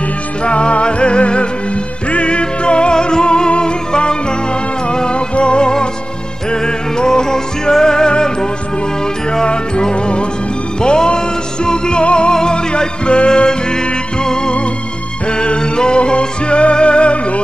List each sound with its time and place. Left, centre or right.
0.4 s music: left
15.2 s music: left